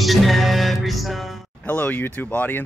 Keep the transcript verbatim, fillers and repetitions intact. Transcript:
Hello, YouTube audience.